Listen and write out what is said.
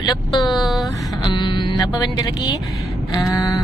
Lepa, apa benda lagi?